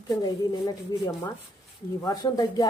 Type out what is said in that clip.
ముఖ్యంగా ఇది నిన్నటి వీడియో అమ్మ. ఈ వర్షం తగ్గి.